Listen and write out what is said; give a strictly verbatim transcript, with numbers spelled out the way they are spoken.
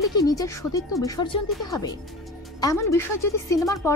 কি নিজের সতীত্ব বিসর্জন দিতে হবে? এমন বিষয় যদি সিনেমার।